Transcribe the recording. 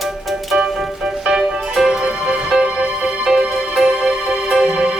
(no speech)